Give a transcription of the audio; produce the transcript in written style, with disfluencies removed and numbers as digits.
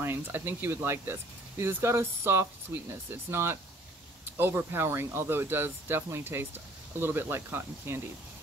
I think you would like this because it's got a soft sweetness. It's not overpowering, although it does definitely taste a little bit like cotton candy.